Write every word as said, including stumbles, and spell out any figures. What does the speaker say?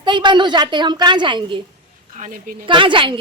ही बंद हो जाते हैं, हम कहाँ जाएंगे? खाने पीने कहाँ जाएंगे?